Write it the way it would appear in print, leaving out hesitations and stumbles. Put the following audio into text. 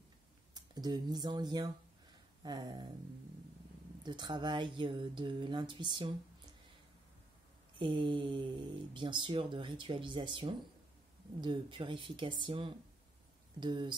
de mise en lien, de travail de l'intuition et bien sûr de ritualisation, de purification, de